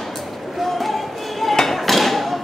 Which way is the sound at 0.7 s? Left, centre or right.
Centre.